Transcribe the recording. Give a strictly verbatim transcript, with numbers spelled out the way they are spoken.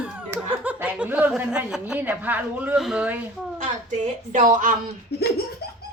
เดี๋ยวนะ แต่งเรื่องกันนะอย่างนี้เนี่ยพระรู้เรื่องเลย อ่ะเจ๊ดออัม